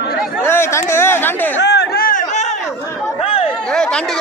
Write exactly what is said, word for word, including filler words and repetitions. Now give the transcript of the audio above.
ஏய் கண்டு, ஏய் கண்டு, ஏய் கண்டு.